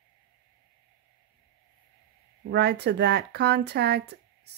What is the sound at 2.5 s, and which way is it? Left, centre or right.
Speech, right.